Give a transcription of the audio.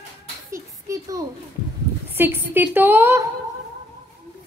62. 62.